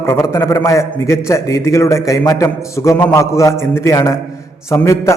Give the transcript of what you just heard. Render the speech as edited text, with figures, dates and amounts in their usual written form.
പ്രവർത്തനപരമായ മികച്ച രീതികളുടെ കൈമാറ്റം സുഗമമാക്കുക എന്നിവയാണ് സംയുക്ത